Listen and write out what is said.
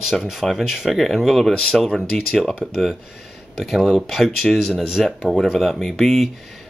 75-inch figure. And we've got a little bit of silver and detail up at the kind of little pouches and a zip or whatever that may be.